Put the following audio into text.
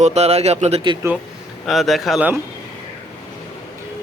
তার আগে আপনাদেরকে একটু দেখালাম।